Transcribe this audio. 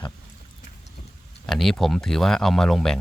ครับ อันนี้ผมถือว่าเอามาลงแบ่ง